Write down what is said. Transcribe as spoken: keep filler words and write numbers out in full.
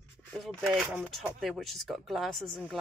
Little bag on the top there which has got glasses and glasses.